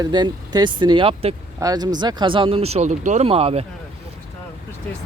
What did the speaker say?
Testini yaptık. Aracımıza kazandırmış olduk. Doğru mu abi? Evet, yokuş kalkış testi.